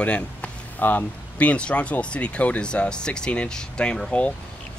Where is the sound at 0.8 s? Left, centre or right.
Left.